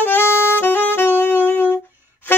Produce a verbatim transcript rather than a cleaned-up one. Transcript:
(no speech)